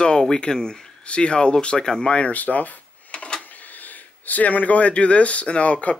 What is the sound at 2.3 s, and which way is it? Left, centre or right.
Speech, left.